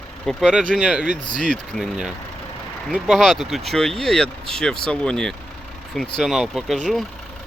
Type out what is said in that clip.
Попередження від зіткнення. Ну, багато тут чого є. Я ще в салоні функціонал покажу.